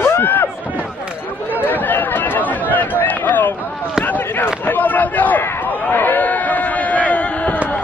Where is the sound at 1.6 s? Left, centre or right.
Left.